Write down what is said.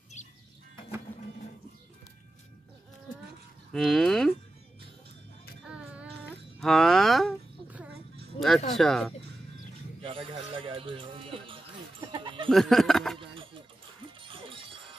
हाँ, अच्छा।